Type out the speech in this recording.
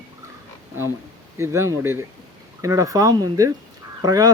ஆமாம், இதுதான் என்னுடையது. என்னோடய ஃபார்ம் வந்து பிரகாஷ்.